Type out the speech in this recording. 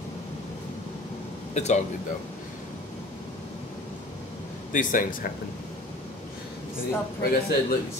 It's all good though. These things happen. Still pretty. Like I said, look,